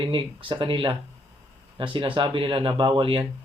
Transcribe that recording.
Rinig sa kanila na sinasabi nila na bawal yan.